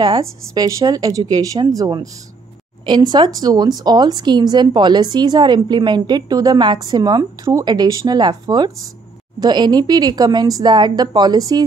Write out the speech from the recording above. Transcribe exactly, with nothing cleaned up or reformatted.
As special education zones. In such zones, all schemes and policies are implemented to the maximum through additional efforts. The N E P recommends that the policies